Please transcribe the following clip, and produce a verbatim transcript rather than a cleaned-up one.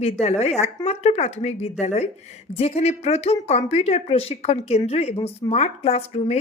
বিদ্যালয় একমাত্র প্রাথমিক বিদ্যালয় যেখানে প্রথম কম্পিউটার প্রশিক্ষণ কেন্দ্র এবং স্মার্ট ক্লাসরুমে।